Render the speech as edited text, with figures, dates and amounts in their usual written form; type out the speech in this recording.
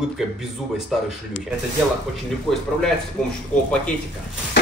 Улыбка беззубой старой шлюхи. Это дело очень легко исправляется с помощью такого пакетика.